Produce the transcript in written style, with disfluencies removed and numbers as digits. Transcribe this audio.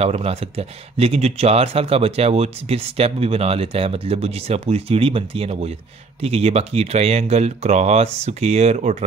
Tower बना सकता है। लेकिन जो 4 साल का बच्चा है वो फिर स्टेप भी बना लेता है, मतलब जिस तरह पूरी सीढ़ी बनती है ना वो, ठीक है। ये बाकी triangle, cross, square और।